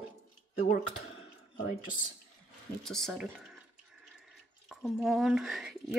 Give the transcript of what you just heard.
It worked. I just need to set it. Come on.